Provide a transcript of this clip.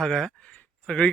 भाग आहे सगळी.